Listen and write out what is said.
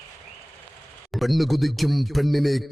പെണ്ണ് കുതിക്കും പെണ്ണിനെ.